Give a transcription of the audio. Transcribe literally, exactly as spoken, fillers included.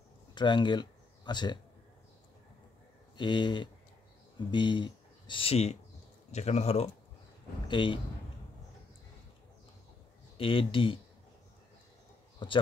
Triangle আছে A B C, যেখানে ধরো এই এ ডি হচ্ছে।